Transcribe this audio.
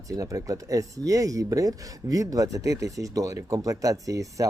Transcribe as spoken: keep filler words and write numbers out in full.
Наприклад, S E гібрид від двадцяти тисяч доларів. Комплектації.